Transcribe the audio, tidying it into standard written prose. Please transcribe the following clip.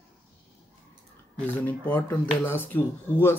This is an important, they'll ask you who has